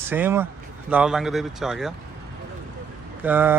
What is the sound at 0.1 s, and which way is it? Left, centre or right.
A man's voice, centre.